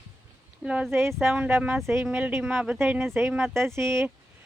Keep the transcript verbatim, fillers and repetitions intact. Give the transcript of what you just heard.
લો, જય સાઉન્ડામાં, જય મેલડીમાં, બધાને જય માતાજી.